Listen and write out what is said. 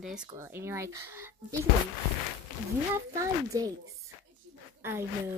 Day school, and you're like, Biggly, you have 5 days. I know.